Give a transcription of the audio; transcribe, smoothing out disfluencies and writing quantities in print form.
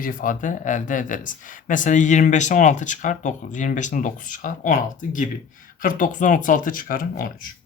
İfade elde ederiz. Mesela 25'ten 16 çıkar 9, 25'ten 9 çıkar 16 gibi. 49'dan 36 çıkarın 13.